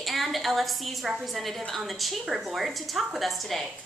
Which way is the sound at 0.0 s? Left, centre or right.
Centre.